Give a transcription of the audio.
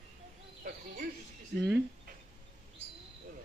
T'as couru jusqu'ici?